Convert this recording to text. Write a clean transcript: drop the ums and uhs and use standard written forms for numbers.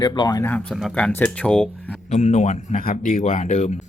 รียบร้อยนะครับสำหรับการเซ็ตโช้คนุ่มนวลนะครับ ดีกว่าเดิม